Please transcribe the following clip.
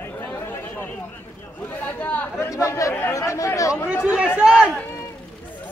Congratulations.